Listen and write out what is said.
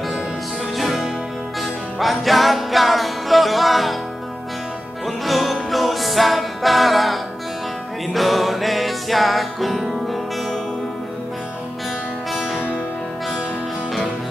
Bersujud, panjatkan doa untuk Nusantara, Indonesiaku.